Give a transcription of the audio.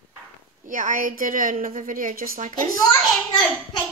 Yeah, I did another video just like this. Ignore him, no. Take